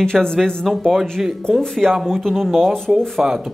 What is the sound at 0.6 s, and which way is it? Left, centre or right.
Speech, centre.